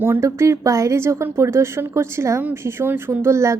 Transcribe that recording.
মণ্ডপটির বাইরে যখন পরিদর্শন করছিলাম ভীষণ সুন্দর।